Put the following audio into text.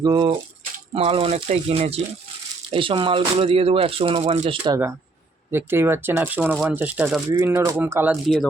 মাল অনেকটাই কিনেছি। এইসব মালগুলো দিয়ে দেবো 149 টাকা। দেখতেই পাচ্ছেন 149 টাকা, বিভিন্ন রকম কালার দিয়ে দেবো।